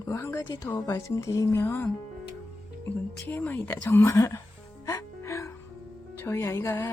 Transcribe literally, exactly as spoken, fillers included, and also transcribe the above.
그리고 한 가지 더 말씀드리면 이건 티엠아이다 정말. 저희 아이가.